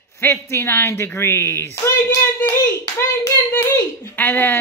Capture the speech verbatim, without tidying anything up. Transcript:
fifty-nine degrees. Bring in the heat! Bring in the heat! And then.